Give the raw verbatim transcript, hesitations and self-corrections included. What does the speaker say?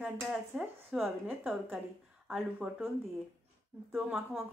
এখানটায় আছে সোয়াবিনের তরকারি আলু পটল দিয়ে, তো মাখো মাখো।